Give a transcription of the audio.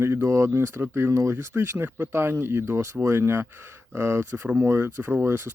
І до адміністративно-логістичних питань, і до освоєння цифрової системи.